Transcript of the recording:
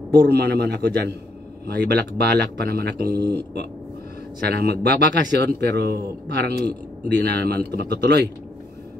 Purma naman ako dyan. May balak-balak pa naman akong sana magbabakasyon pero parang hindi na naman tumatutuloy.